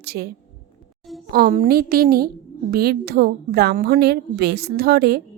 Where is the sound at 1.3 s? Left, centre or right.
Right.